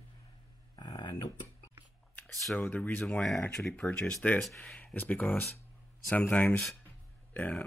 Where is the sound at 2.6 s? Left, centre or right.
Left.